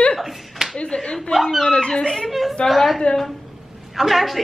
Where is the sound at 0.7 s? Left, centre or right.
Left.